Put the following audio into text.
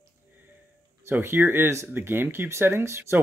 So here is the GameCube settings. So